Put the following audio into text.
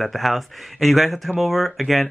At the house, and you guys have to come over again.